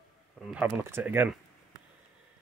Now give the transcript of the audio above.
and have a look at it again.